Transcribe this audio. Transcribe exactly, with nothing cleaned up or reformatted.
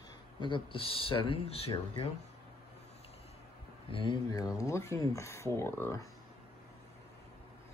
Look up the settings. Here we go. And we are looking for.